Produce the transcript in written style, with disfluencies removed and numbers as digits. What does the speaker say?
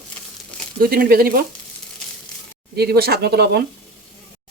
2-3 minute ভেজে নিব। দিয়ে দিব স্বাদ মতো লবণ।